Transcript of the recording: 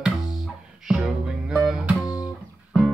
Showing us.